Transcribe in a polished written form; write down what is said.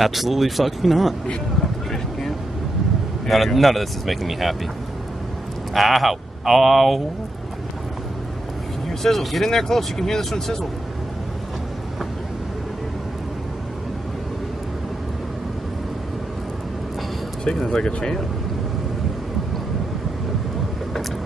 Absolutely fucking not. None of this is making me happy. Ow. Ow. You can hear it sizzle. Get in there close. You can hear this one sizzle. Shaking is like a champ.